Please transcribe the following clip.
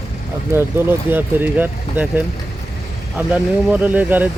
আপনার দৌলতদিয়া ফেরিঘাট। দেখেন আমরা নিউ মডেলের গাড়ি।